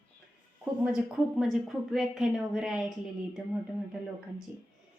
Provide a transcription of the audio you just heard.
खूप म्हणजे खूप म्हणजे खूप व्याख्याने वगैरे ऐकलेली इथं मोठ्या मोठ्या लोकांची.